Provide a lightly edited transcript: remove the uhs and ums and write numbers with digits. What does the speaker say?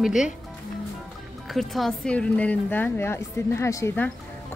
Kırtasiye ürünlerinden veya istediğin her şeyden.